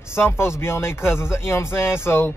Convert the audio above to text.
Some folks be on their cousins, you know what I'm saying? So